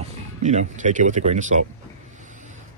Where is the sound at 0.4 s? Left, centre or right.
Centre.